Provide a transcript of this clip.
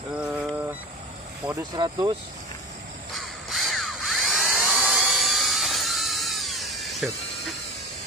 Mode 100. Siap.